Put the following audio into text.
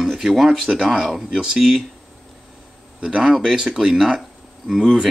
If you watch the dial, you'll see the dial basically not moving.